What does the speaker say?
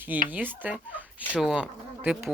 Є їсти, що, типу,